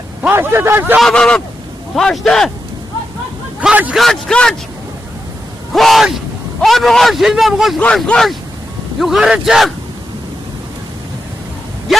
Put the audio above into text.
Taştı taştı abi. Taştı. Kaç kaç kaç. Koş. Abi koş Hilmi abi, koş koş koş. Yukarı çık.